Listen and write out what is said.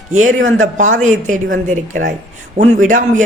ஏறி வந்த பாதையை தேடி வந்திருக்கிறாய். உன் விடாமுயற்சி.